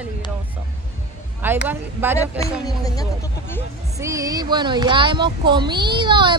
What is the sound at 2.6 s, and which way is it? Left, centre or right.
Speech, centre.